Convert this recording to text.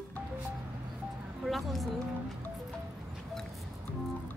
자, 콜라 선수.